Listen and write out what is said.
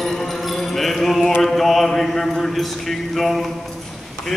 May the Lord God remember in his kingdom.